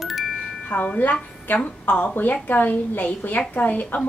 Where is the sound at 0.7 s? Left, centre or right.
Left.